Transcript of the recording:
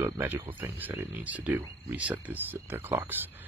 the magical things that it needs to do, reset the clocks.